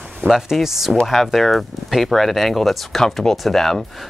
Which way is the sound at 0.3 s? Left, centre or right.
Centre.